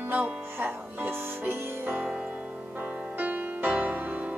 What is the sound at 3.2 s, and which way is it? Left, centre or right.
Music, right.